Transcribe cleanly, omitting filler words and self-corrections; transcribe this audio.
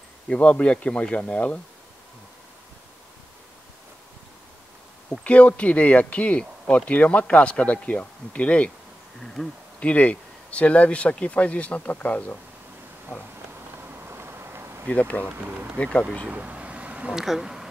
Eu vou abrir aqui uma janela. O que eu tirei aqui, ó, tirei uma casca daqui, ó. Não tirei? Uhum. Tirei. Você leva isso aqui e faz isso na tua casa, ó. Olha lá. Vira pra lá, pra ele ver. Vem cá, Virgílio. Ó.